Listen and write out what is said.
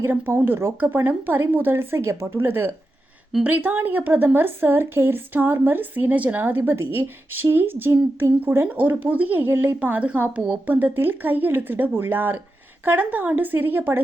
Pound ரொக்க பணம் பறிமுதல் செய்யப்பட்டுள்ளது. பிரித்தானிய பிரதமர் சர் கெய்ர் ஸ்டார்மர் சீன ஜனாதிபதி ஷி ஜின்பிங்குடன் ஒரு புதிய எல்லை பாதுகாப்பு ஒப்பந்தத்தில் கையெழுத்திட உள்ளார். கடந்த ஆண்டு சிறிய படகு